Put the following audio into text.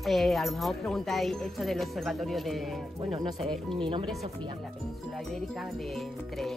A lo mejor os preguntáis esto del observatorio de... Bueno, no sé, mi nombre es Sofía, en la península ibérica, de entre